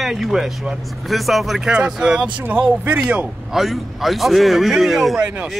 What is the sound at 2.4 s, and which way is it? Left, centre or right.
Speech, right.